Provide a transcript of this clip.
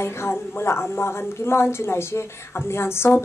Khan, moi la ama khan kiman jon aishe, apni khan sob.